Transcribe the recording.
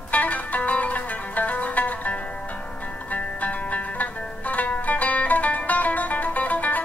(no speech)